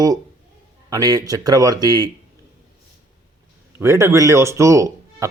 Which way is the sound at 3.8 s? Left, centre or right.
Centre.